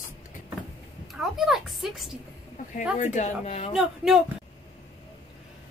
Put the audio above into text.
I'll be like 60. That's Okay, we're done now. No, no.